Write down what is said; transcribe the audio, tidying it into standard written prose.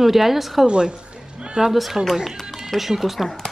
Реально с халвой. Правда, с халвой. Очень вкусно.